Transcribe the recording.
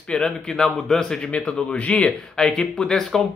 Esperando que na mudança de metodologia a equipe pudesse ficar um